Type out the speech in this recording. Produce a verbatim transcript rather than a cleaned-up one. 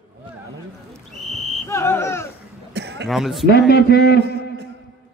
Number four.